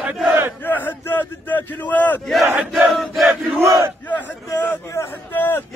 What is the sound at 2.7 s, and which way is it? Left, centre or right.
Battle cry, centre.